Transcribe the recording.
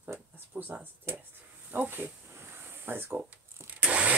But I suppose that's the test. Okay, let's go.